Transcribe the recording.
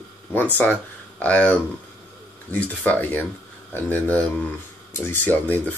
Once I lose the fat again, and then as you see, I've named the